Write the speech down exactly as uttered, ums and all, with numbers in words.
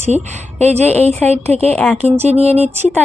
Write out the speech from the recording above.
এই যে এই সাইড থেকে এক ইঞ্চি নিয়ে নিচ্ছি। তার।